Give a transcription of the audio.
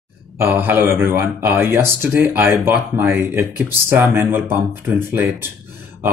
Hello everyone. Yesterday I bought my Kipsta manual pump to inflate.